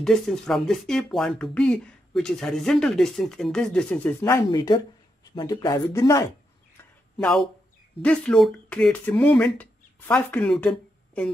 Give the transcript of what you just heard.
Distance from this A point to B, which is horizontal distance, and this distance is 9 meter, so multiply with the 9. Now this load creates a moment 5 kilonewton in